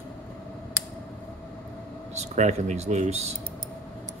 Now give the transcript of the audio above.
Just cracking these loose.